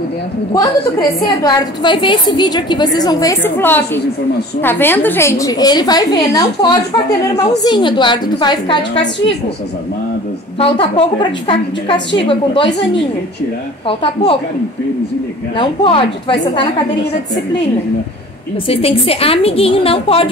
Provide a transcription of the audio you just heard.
Quando tu crescer, Eduardo, tu vai ver esse vídeo aqui, vocês vão ver esse vlog. Tá vendo, gente? Ele vai ver, não pode bater no irmãozinho, Eduardo, tu vai ficar de castigo. Falta pouco pra te ficar de castigo, é com 2 aninhos. Falta pouco. Não pode, tu vai sentar na cadeirinha da disciplina. Vocês têm que ser amiguinho, não pode.